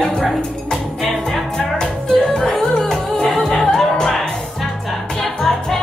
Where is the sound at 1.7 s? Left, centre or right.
Centre.